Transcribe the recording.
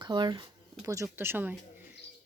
খাওয়ার উপযুক্ত সময়।